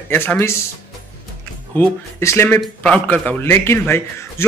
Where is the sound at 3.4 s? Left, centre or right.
Left.